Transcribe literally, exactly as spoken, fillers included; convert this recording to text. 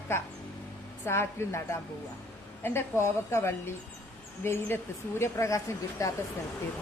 ചാക്കിൽ നടാൻ പോവുക. എന്റെ കോവക്ക വള്ളി വെയിലത്ത് സൂര്യപ്രകാശം കിട്ടാത്ത സ്ഥലത്ത്.